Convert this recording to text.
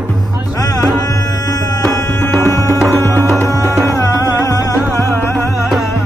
(no speech)